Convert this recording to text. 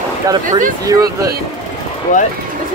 Got a pretty view of the... What?